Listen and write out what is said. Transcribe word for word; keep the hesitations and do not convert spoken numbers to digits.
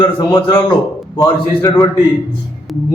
సంవత్సరాల్లో వారు చేసినటువంటి.